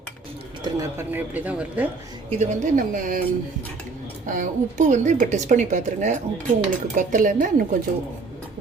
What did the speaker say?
எடுத்துருங்க. பாருங்கள், இப்படி தான் வருது. இது வந்து நம்ம உப்பு வந்து இப்போ டெஸ்ட் பண்ணி பார்த்துருங்க. உப்பு உங்களுக்கு பத்தலைன்னா இன்னும் கொஞ்சம்.